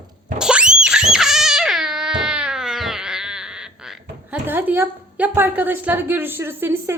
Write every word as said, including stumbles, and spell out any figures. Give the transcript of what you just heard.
Hadi hadi yap. Yap arkadaşlar, görüşürüz. Seni seviyorum.